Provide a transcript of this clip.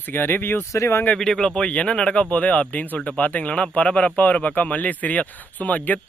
Review. சரி வாங்க வீடியோக்குள்ள போய் என்ன நடக்க போகுது அப்படின்னு சொல்லிட்டு பார்த்தீங்கன்னா, பரபரப்பாக ஒரு பக்கம் மல்லி சீரியல் சும்மா கெத்து.